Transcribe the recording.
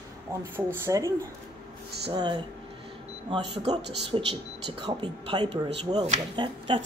On full setting. So I forgot to switch it to copied paper as well, but that's